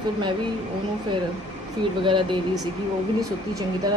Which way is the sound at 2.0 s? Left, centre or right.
Centre.